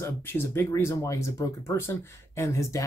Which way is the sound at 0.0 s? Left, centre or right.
Left.